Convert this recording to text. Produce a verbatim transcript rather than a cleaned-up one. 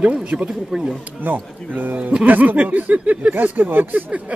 Non, j'ai pas tout compris. Hein. Non, le casque box. Le casque box.